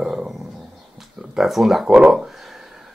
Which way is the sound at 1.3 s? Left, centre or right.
Centre.